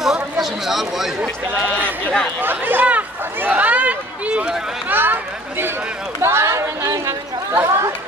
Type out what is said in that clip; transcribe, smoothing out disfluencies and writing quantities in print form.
Casi me da algo ahí. Bat, bi, bat, bi, bat, venga, venga, venga.